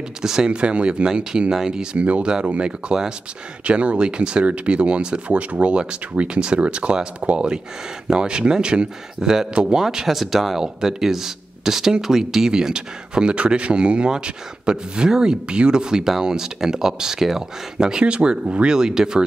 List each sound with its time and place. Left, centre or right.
0.2 s speech: centre
0.5 s speech: right
2.0 s speech: right; by 10.6 s centre
10.6 s speech: centre